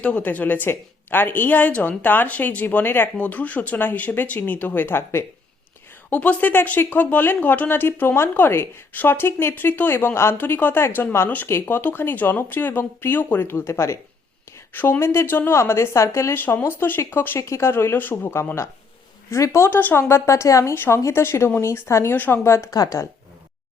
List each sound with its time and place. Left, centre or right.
0.0 s a woman's voice: left
6.1 s a woman's voice: left
14.7 s a woman's voice: left
16.3 s a woman's voice: left
17.3 s a woman's voice: left
20.7 s a woman's voice: left
21.0 s a woman's voice: left
22.1 s a woman's voice: left
22.4 s a woman's voice: left
22.7 s speech: left